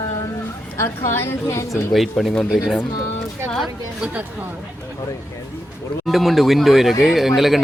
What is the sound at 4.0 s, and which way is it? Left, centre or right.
Speech, centre.